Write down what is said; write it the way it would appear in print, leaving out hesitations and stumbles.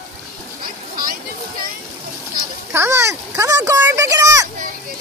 Come on. Come on, Corey, pick it up.